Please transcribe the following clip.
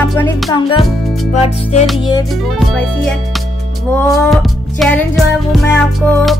आपको नहीं बताऊंगा, बट स्टिल ये भी बहुत स्पाइसी है। वो चैलेंज जो है वो मैं आपको।